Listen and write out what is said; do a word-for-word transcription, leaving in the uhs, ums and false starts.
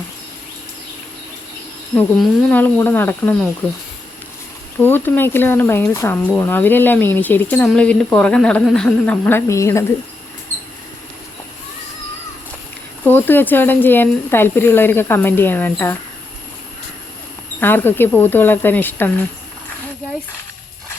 നോക്ക്, മൂന്നാളും കൂടെ നടക്കണം നോക്ക്. പോത്ത് മേക്കൽ പറഞ്ഞാൽ ഭയങ്കര സംഭവമാണ്. അവരെല്ലാം മീണ്. ശരിക്കും നമ്മൾ ഇവന്റെ പുറകെ നടന്ന് നടന്ന് നമ്മളെ മീണത്. പോത്ത് കച്ചവടം ചെയ്യാൻ താല്പര്യമുള്ളവരൊക്കെ കമൻറ്റ് ചെയ്യണം കേട്ടാ, ആർക്കൊക്കെ പോത്ത് വളർത്താൻ ഇഷ്ടമെന്ന്. ഗൈസ്.